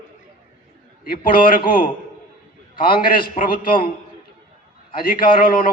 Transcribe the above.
ఇప్పటి వరకు కాంగ్రెస్ ప్రభుత్వం అధికారంలో ఉన్న.